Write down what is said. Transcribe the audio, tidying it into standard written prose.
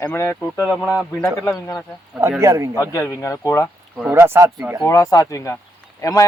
એમણે ટોટલ હમણાં ભીંડા કેટલા વીંગાના છે? 11 વીંગા. 11 વીંગાના. કોળા? કોરા 7 વીઘા. કોળા 7 વીંગા. એમાં.